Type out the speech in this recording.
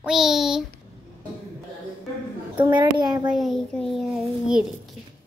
तो मेरा DIY यही कहीं है, ये देखिए।